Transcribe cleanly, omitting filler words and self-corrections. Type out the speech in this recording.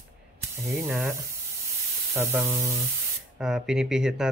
Mahina. Habang pinipihit natin.